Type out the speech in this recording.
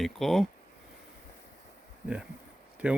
있고, 예, 대형.